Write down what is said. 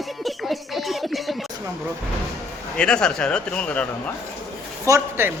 ఎన్నోసారి sir తిరుమలకి రావడం? Fourth time.